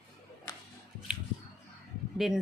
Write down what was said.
เด่น